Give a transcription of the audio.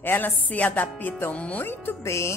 Elas se adaptam muito bem.